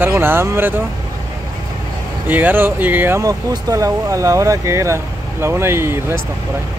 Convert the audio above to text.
Con hambre todo. Y llegamos justo a la hora que era, la 1 y resto, por ahí.